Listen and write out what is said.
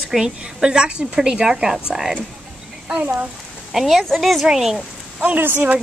Screen, but it's actually pretty dark outside. I know. And yes, it is raining. I'm gonna see if I can.